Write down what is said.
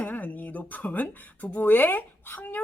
이 높은 부부의 확률.